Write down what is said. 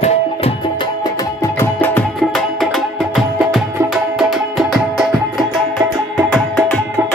(no speech)